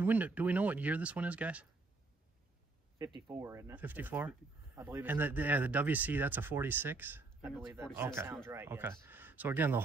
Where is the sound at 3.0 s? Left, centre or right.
Centre.